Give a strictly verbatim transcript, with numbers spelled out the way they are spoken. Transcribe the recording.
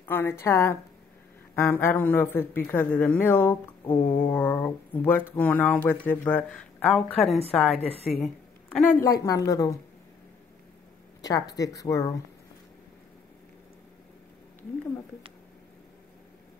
On the top. Um, I don't know if it's because of the milk or what's going on with it, but I'll cut inside to see. And I like my little chopstick swirl. You can come up here.